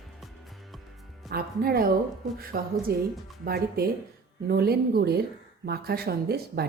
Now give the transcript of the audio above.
আপনারাও খুব সহজেই বাড়িতে নলেন গুড়ের মাখা সন্দেশ বানিয়ে।